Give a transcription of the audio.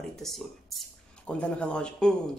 Assim, contando o relógio. 1,